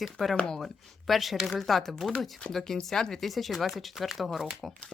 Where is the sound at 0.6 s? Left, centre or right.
Centre.